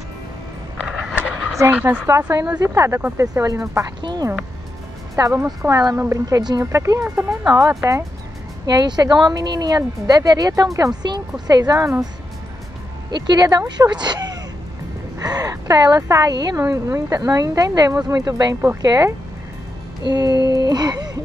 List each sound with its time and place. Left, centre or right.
0.7 s a sound: centre
1.7 s speech: centre
2.6 s speech: right
4.0 s speech: right
5.1 s speech: right
8.6 s speech: right
13.1 s speech: right
15.1 s speech: right
16.5 s speech: right
20.1 s speech: right